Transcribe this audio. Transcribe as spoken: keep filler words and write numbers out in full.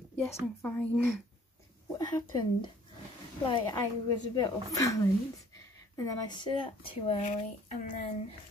Yes, I'm fine. What happened? Like, I was a bit off balance, and then I stood up too early, and then